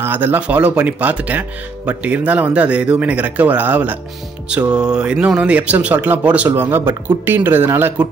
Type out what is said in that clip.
அதெல்லாம் ஃபாலோ பண்ணி பார்த்துட்டேன். பட் இருந்தாலும் வந்து அது எதுவுமே எனக்கு ரெக்கவர் ஆகலை. ஸோ இன்னொன்று வந்து எப்சம் சால்ட்லாம் போட சொல்லுவாங்க. பட் குட்டின்றதுனால.